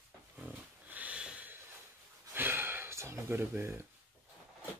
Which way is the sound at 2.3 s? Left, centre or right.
Right.